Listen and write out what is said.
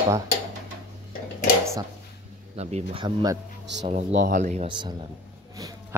Nasab Nabi Muhammad Sallallahu Alaihi Wasallam.